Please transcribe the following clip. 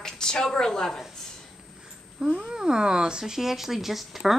October 11th. Oh, so she actually just turned.